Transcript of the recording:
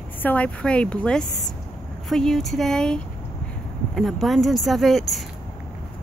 So I pray bliss for you today, an abundance of it.